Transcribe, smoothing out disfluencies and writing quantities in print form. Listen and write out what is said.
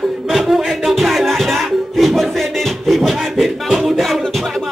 Man will end up blind like that. Keep on sending, keep on hyping, man will die with a.